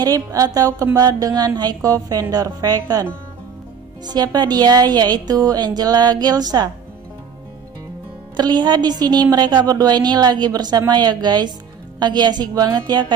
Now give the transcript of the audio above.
Mirip atau kembar dengan Haico van der Veken. Siapa dia? Yaitu Angela Gilsha. Terlihat di sini mereka berdua ini lagi bersama ya guys. Lagi asik banget ya.